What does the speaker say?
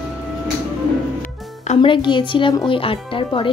আমরা গিয়েছিলাম ওই 8টার পরে।